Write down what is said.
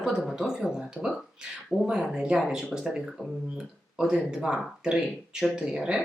Переходимо до фіолетових. У мене лялечок ось таких 1, 2, 3, 4.